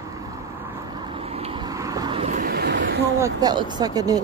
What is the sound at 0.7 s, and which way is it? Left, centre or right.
Vehicle, centre.